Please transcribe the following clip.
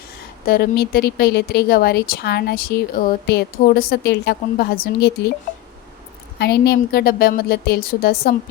तर मी तरी पहिले तरी गवारी छान अशी ते थोडंसं तेल टाकून भाजून घेतली आणि नेमकं डब्यामधलं तेलसुद्धा संपलं.